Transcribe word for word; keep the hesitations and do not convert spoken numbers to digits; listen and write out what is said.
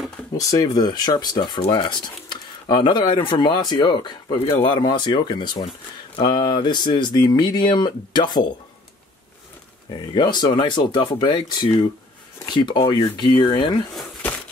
We'll save the sharp stuff for last. Uh, another item from Mossy Oak. Boy, we got a lot of Mossy Oak in this one. Uh, this is the medium duffel. There you go. So a nice little duffel bag to keep all your gear in.